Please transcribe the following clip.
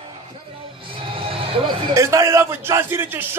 It's not enough with John Cena just.